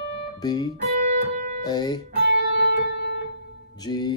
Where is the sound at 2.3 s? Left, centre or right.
Left.